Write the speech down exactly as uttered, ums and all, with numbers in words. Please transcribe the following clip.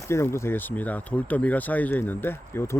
개 정도 되겠습니다. 돌더미가 쌓여져 있는데 이 돌.